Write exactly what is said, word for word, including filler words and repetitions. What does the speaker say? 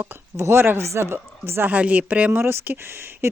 В горах взагалі приморозки. І